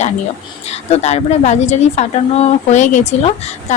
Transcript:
জানিও। তো তারপরে বাজি টাজি ফাটানো হয়ে গেছিলো।